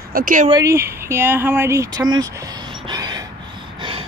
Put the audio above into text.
Okay, ready? Yeah, I'm ready. Thomas.